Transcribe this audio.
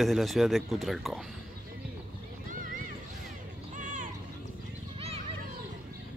Desde la ciudad de Cutral Có.